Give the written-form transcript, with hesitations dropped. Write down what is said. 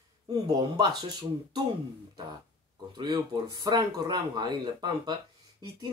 Un bombazo, es un tunta, construido por Franco Ramos ahí en La Pampa, y tiene